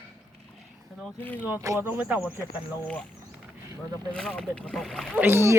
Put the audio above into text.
ชะโดที่นี่ตัวต้องไม่ต่ำกว่า7-8 โลอ่ะ เราจะเป็นต้องเอาเบ็ดมาตกอ่ะ ไอ้เหี้ย